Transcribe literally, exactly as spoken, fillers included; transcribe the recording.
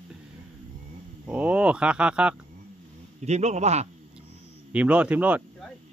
โอ้คักคักคัก ทีมโลกหรือเปล่า ทีมโลดทีมโลด